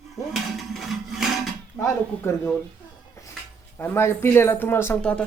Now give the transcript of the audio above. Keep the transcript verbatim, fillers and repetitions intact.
हं? आलो कुकर घेऊन. आणि माझ्या पिल्याला तुम्हाला सांगतो आता.